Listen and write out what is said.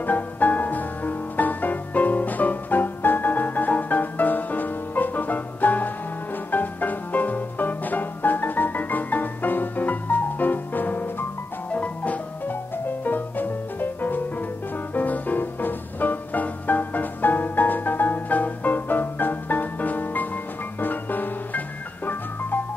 (no speech)